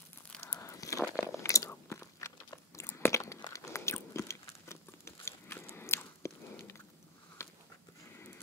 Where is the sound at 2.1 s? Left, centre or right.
Left.